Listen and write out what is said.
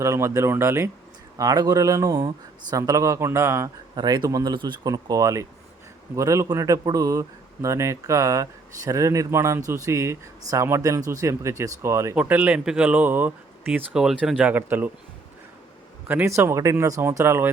మధ్యలో ఉండాలి. ఆడగొర్రెలను సంతలో కాకుండా రైతు మందులు చూసి కొనుక్కోవాలి. గొర్రెలు కొనేటప్పుడు దాని యొక్క శరీర నిర్మాణాన్ని చూసి, సామర్థ్యాన్ని చూసి ఎంపిక చేసుకోవాలి. పొట్టేళ్ళ ఎంపికలో తీసుకోవాల్సిన జాగ్రత్తలు: కనీసం 1.5 సంవత్సరాల వయసు.